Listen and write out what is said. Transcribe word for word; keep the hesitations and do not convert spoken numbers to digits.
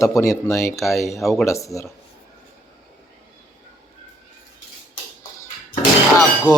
पण येत नाही, काय अवघड असतं जरा. अगो.